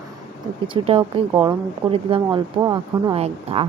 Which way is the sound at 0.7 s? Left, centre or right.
Right.